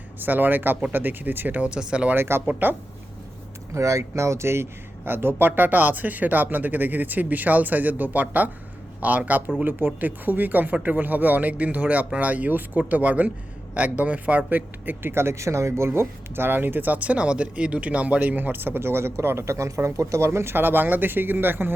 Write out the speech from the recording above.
সালোয়ারের কাপড়টা দেখিয়ে দিচ্ছি, এটা হচ্ছে সালোয়ারের কাপড়টা। রাইট now যেই দোপাট্টাটা আছে সেটা আপনাদেরকে দেখিয়ে দিচ্ছি, বিশাল সাইজের দোপাট্টা। আর কাপড়গুলো পরতে খুবই কমফোর্টেবল হবে, অনেক দিন ধরে আপনারা ইউজ করতে পারবেন। একদমই পারফেক্ট একটি কালেকশন আমি বলবো। যারা নিতে চাচ্ছেন আমাদের এই দুটি নাম্বার এই হোয়াটসঅ্যাপে যোগাযোগ করে অর্ডারটা কনফার্ম করতে পারবেন। সারা বাংলাদেশেই কিন্তু এখন।